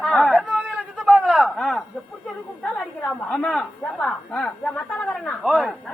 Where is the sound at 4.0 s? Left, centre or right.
Centre.